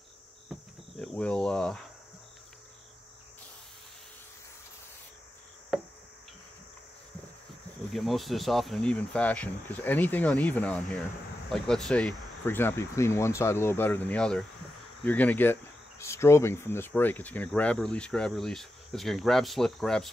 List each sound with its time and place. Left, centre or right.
0.5 s cricket: centre
7.9 s speech: centre